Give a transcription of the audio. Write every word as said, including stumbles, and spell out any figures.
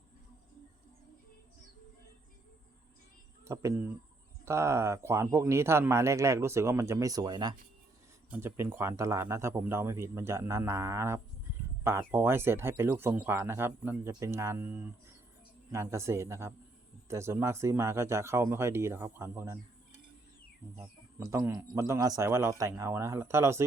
ถ้าเป็นถ้าขวานพวกนี้ท่านมาแรก ๆ รู้สึกว่ามันจะไม่สวยนะ มันจะเป็นขวานตลาดนะ ถ้าผมเดาไม่ผิดมันจะหนาๆนะครับ ปาดพอให้เสร็จให้เป็นรูปทรงขวานนะครับ นั่นจะเป็นงาน งานเกษตรนะครับ แต่ส่วนมากซื้อมาก็จะเข้าไม่ค่อยดีหรอกครับ ขวานพวกนั้น นะครับมันต้องมันต้องอาศัยว่าเราแต่งเอานะ ถ้าเราซื้อ